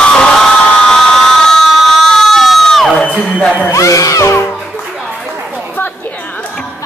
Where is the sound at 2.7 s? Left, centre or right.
Centre.